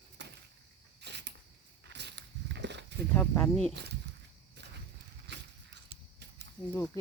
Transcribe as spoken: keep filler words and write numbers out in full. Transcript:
เป็นเท่าปานนี้ ลูก